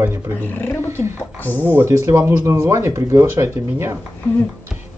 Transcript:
Придумать. Рыба Китбокс. Вот, если вам нужно название, приглашайте меня.